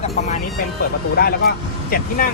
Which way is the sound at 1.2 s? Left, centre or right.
Left.